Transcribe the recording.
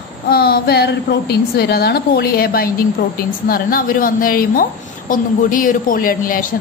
വേറൊരു പ്രോട്ടീൻസ് വരും. അതാണ് poly A binding proteins എന്ന് പറയുന്നത്. അവർ വന്നു കഴിയുമ്പോൾ ഒന്നും കൂടി ഈ ഒരു പോളിഅഡിനൈലേഷൻ.